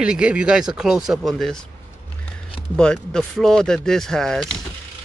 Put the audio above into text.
Really gave you guys a close-up on this, but the flaw that this has